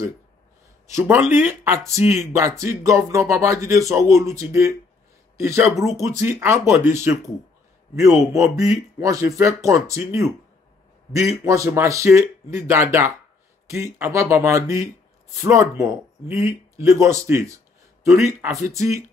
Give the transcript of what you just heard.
Ṣùgbọ́n ní àti ìgbà tí Governor Babájídé Sanwó-Olú ti dé, iṣẹ́ burúkú tí Ambode ṣe kù, mi ò mọ bí wọ́n ṣe fẹ́ continue, bí wọ́n ṣe máa ṣe ní dáadáa kí a má bàa máa ní flood mọ́ ní Lagos State, torí àfi tí.